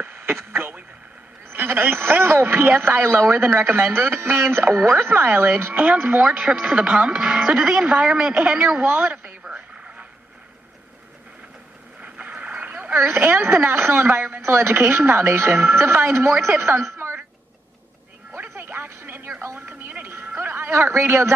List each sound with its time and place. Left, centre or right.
0.0 s radio: right
1.5 s a man's voice: right
5.7 s speech: right
8.8 s speech: right
9.4 s a sound: centre
12.0 s a sound: right
13.1 s a man's voice: right
13.7 s a woman's voice: right
18.5 s music: right
18.9 s music: right
20.2 s speech: right